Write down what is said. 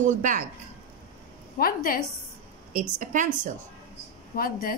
Bag. What this? It's a pencil. What this?